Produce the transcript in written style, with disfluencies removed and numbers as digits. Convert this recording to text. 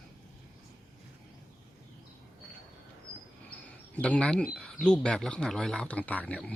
ดังนั้นรูปแบบลักษณะรอยร้าวต่างๆเนี่ย